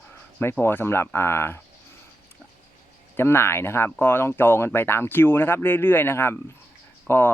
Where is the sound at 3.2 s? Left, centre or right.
Left.